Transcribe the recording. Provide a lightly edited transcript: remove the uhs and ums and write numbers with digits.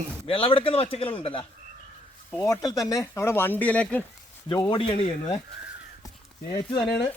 വിളവെടുക്കുന്ന പച്ചക്കറികളുണ്ടല്ലോ, സ്പോട്ടിൽ തന്നെ നമ്മുടെ വണ്ടിയിലേക്ക് ലോഡ് ചെയ്യാണ് ചെയ്യുന്നത്. ചേച്ചി തന്നെയാണ്.